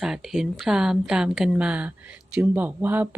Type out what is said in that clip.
ษัตริย์เห็นพราหมณ์ตามกันมา จึงบอกว่า